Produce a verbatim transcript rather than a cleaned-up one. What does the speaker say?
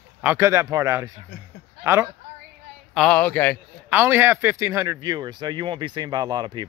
I'll cut that part out if you. I don't. Oh, okay. I only have fifteen hundred viewers, so you won't be seen by a lot of people.